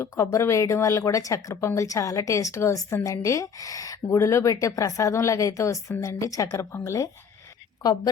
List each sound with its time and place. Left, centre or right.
0.0 s a woman's voice: left
7.8 s a woman's voice: left